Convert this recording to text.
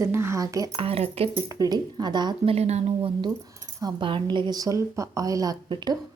ಇದನ್ನು ಹಾಗೆ ಆರಕ್ಕೆ ಬಿಟ್ಬಿಡಿ. ಅದಾದಮೇಲೆ ನಾನು ಒಂದು ಬಾಣಲೆಗೆ ಸ್ವಲ್ಪ ಆಯಿಲ್ ಹಾಕ್ಬಿಟ್ಟು.